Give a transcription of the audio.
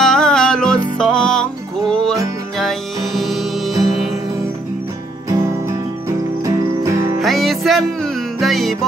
รถสองขวดใหญ่ ให้เซ็นได้บ